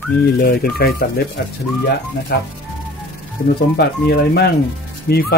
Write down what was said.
นี่เลยกรรไกรตัดเล็บอัจฉริยะนะครับ คุณสมบัติมีอะไรมั่งมีไฟ